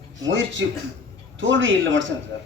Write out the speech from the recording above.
முயற்சி தோல்வி இல்லை மனுஷன் சார்.